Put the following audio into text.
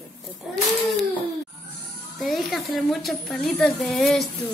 Tenéis que hacer muchos palitos de esto.